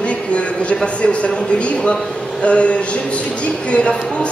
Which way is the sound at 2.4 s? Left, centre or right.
Left.